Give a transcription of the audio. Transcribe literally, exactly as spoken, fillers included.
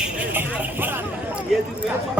எதுவுமே.